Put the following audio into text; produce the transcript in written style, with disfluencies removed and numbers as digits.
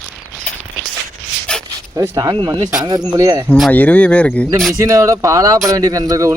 Strong மண்ணு ஸ்ட்ராங்காக இருக்கும் போலயே. ஆமா, இருவே பேர் இருக்கு. இந்த மிஷினோட பாலா பட வேண்டிய நண்பர்கள்.